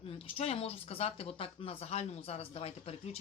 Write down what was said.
Що я можу сказати отак на загальному зараз, давайте переключимо.